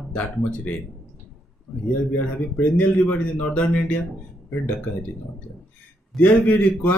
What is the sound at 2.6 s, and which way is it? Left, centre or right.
A man's voice, left.